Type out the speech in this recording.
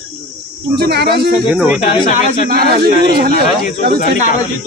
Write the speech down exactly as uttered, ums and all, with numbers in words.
तुमची नाराजी नाराजी दूर झाली आहे का? नाराजी.